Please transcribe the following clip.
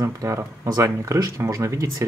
Экземпляров. На задней крышке можно видеть.